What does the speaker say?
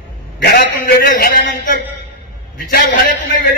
घरातून वेगळे झाल्यानंतर विचारधारेतून वेगळे.